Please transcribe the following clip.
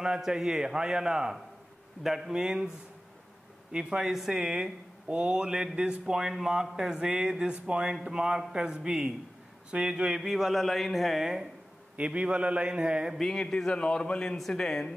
चाहिए, हाँ या ना? That means if I say O, let this point marked as A, this point marked as B. So ये जो AB वाला लाइन है, AB वाला लाइन है, being it is a normal incidence.